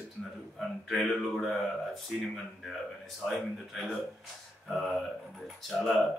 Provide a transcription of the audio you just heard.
చెప్తున్నారు. అండ్ ట్రైలర్లో కూడా I seen him and when I saw him in the trailer, చాలా.